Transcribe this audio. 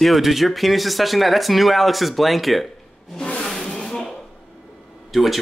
Ew, dude, your penis is touching that? That's new Alex's blanket. Do what you